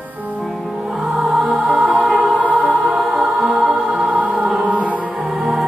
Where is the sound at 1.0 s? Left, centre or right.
Centre.